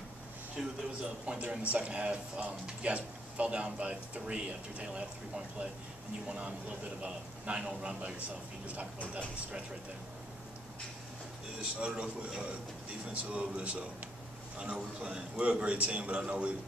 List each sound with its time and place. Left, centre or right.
0.6 s speech: centre
1.2 s speech: centre
11.8 s speech: centre